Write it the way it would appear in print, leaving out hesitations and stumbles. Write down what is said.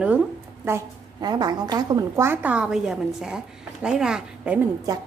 Nướng. Đây các bạn, con cá của mình quá to, bây giờ mình sẽ lấy ra để mình chặt.